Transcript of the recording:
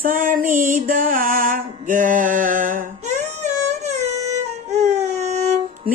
ச நி த க.